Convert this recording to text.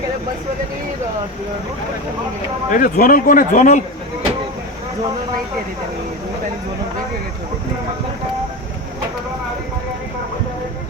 बसवाल्यांनी route पण ठरवून दिला. याचे झोनल कोण आहे, झोनल? झोनल नाही केले त्यांनी, रूट आणि झोनल वेगवेगळे ठेवले.